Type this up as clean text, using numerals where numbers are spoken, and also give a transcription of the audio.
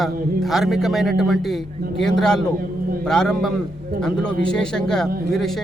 ధార్మికమైనటువంటి కేంద్రాల్లో ప్రారంభం, అందులో విశేషంగా వీరశైవ.